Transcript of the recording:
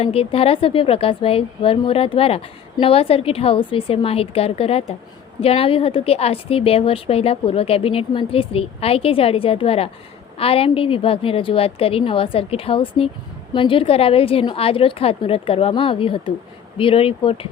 પ્રસંગે ધારાસભ્ય પ્રકાશભાઈ વરમોરા દ્વારા નવા સર્કિટ હાઉસ વિશે માહિતગાર કરાતા જણાવ્યું હતું કે આજથી 2 વર્ષ પહેલાં પૂર્વ કેબિનેટ મંત્રી શ્રી આઈ કે જાડેજા દ્વારા આરએમડી વિભાગને રજૂઆત કરી નવા સર્કિટ હાઉસની મંજૂર કરાવેલ, જેનું આજરોજ ખાતમુહૂર્ત કરવામાં આવ્યું હતું. Bureau report.